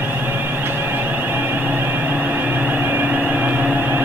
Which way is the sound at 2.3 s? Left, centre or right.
Right.